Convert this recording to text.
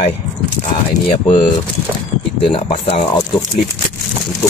Ini apa, kita nak pasang auto flip untuk